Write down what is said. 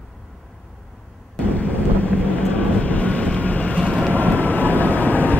(no speech)